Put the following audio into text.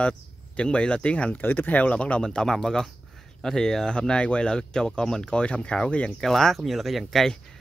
Chuẩn bị là tiến hành cử tiếp theo là bắt đầu mình tạo mầm bà con. Đó thì hôm nay quay lại cho bà con mình coi tham khảo cái dàn cây lá cũng như là cái dàn cây.